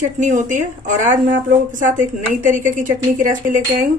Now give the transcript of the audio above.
चटनी होती है और आज मैं आप लोगों के साथ एक नई तरीके की चटनी की रेसिपी लेके आई हूँ।